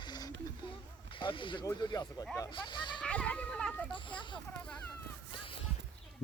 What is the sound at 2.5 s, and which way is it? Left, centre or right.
Speech, left.